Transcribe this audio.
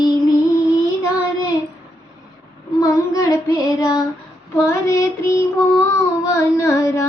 લીધા રે, મંગળ ફેરા ફરે ત્રિભુવન.